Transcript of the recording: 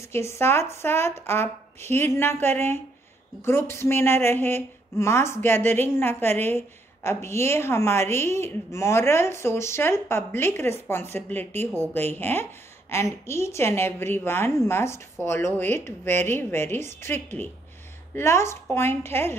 इसके साथ साथ आप भीड़ ना करें, ग्रुप्स में ना रहे, मास गैदरिंग ना करें। अब ये हमारी moral, social, public responsibility हो गई है and each and every one must follow it very very strictly. Last point है।